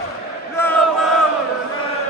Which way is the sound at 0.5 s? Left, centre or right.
Centre.